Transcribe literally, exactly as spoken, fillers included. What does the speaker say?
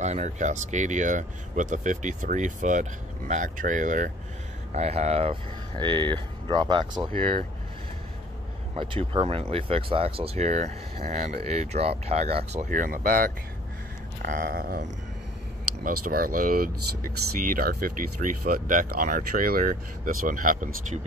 Liner Cascadia with a fifty-three foot Mack trailer. I have a drop axle here, my two permanently fixed axles here, and a drop tag axle here in the back. Um, most of our loads exceed our fifty-three foot deck on our trailer. This one happens to be